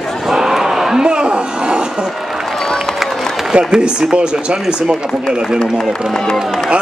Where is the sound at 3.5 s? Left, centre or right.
Right.